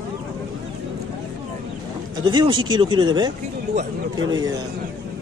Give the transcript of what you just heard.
هادو فيهم شي كيلو كيلو دابا؟ كيلو الواحد. كيلو.